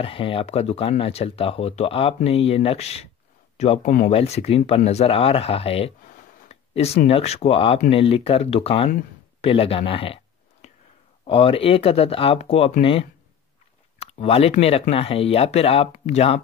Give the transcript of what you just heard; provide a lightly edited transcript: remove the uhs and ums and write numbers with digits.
हैं, आपका दुकान ना चलता हो, तो आपने ये नक्श जो आपको मोबाइल स्क्रीन पर नज़र आ रहा है, इस नक्श को आपने लिखकर दुकान पे लगाना है और एक अदद आपको अपने वॉलेट में रखना है या फिर आप जहाँ।